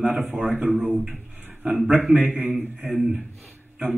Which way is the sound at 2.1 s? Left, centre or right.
Right.